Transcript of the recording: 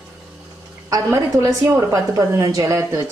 அது மாதிரி துளசியும் ஒரு 10-15 இலை எடுத்து வச்சு.